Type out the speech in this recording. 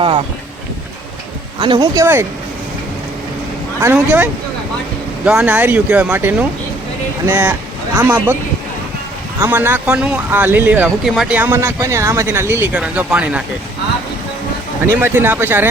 હા, આને શું કહેવાય? આને શું કહેવાય? જો આને આર્યું કહેવાય માટીનું. અને આમાં નાખવાનું આ લીલી હુકી માટી આમાં નાખવાની અને આમાંથી ના લીલી કરવાની. જો પાણી નાખે અને એમાંથી ના પછી આ.